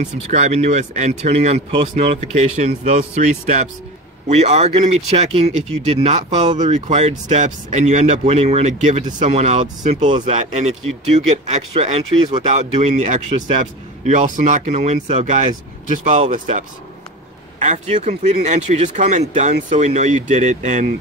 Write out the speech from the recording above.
Subscribing to us and turning on post notifications, those three steps. We are going to be checking. If you did not follow the required steps and you end up winning, we're going to give it to someone else. Simple as that. And if you do get extra entries without doing the extra steps, you're also not going to win. So guys, just follow the steps. After you complete an entry, just comment done so we know you did it, and